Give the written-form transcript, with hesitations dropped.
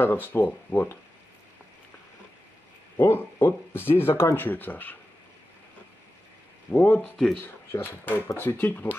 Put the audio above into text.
Этот ствол, вот. Он вот здесь заканчивается аж. Вот здесь. Сейчас я попробую подсветить, потому что